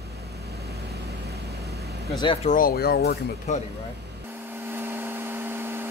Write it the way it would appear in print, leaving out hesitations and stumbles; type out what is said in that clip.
Because after all, we are working with putty, right?